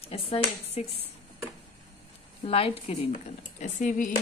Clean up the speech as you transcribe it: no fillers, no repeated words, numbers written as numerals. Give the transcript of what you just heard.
SIX 6 light green colour, SEVEN।